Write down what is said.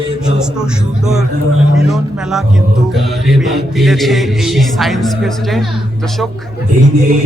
সুস্থ সুন্দর মিলন মেলা কিন্তু মিলেছে এই সায়েন্স ফেস্টে। দর্শক।